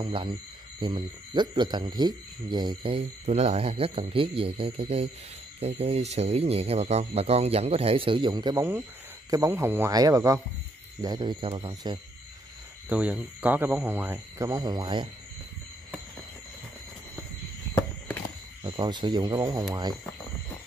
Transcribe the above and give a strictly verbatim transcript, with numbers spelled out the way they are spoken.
Lạnh thì mình rất là cần thiết về cái, tôi nói lại ha, rất cần thiết về cái cái cái cái cái sưởi nhiệt ha bà con. Bà con vẫn có thể sử dụng cái bóng cái bóng hồng ngoại á bà con. Để tôi cho bà con xem. Tôi vẫn có cái bóng hồng ngoại, cái bóng hồng ngoại á. Bà con sử dụng cái bóng hồng ngoại.